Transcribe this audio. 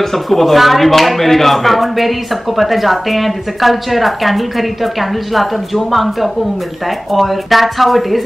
सबको पता होगा कि माउंट मैरी कहाँ पे। माउंट मैरी सबको पता जाते हैं, this a culture. आप कैंडल खरीदते हो, आप कैंडल जलाते हो, आप जो मांगते हो आपको वो मिलता है और that's how it is.